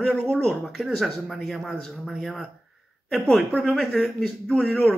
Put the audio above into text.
Ero con loro, ma che ne sa se mi hanno chiamato, se non mi hanno chiamato. E poi, proprio mentre due di loro